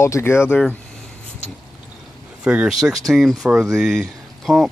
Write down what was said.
Altogether, figure 16 for the pump.